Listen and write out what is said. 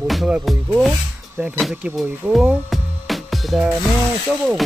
모터가 보이고, 그 다음에 변속기 보이고, 그 다음에 서보가.